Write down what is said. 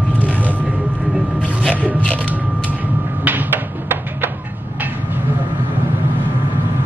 (no speech)